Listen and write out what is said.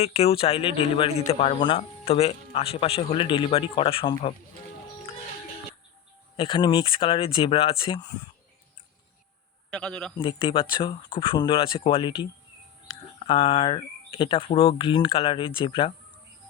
কেউ চাইলে ডেলিভারি দিতে পারবো না, তবে আশেপাশে হলে ডেলিভারি করা সম্ভব। এখানে মিক্স কালারের জেব্রা আছে, দেখতেই পাচ্ছ, খুব সুন্দর আছে কোয়ালিটি। আর এটা পুরো গ্রিন কালারের জেব্রা।